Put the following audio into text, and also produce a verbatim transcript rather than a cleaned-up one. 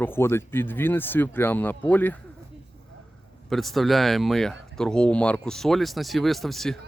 Проходить під Вінницею, прямо на полі. Представляємо ми торгову марку Соліс на цій виставці.